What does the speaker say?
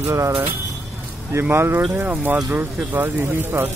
नज़र आ रहा है। ये माल रोड है और माल रोड के बाद यहीं पास।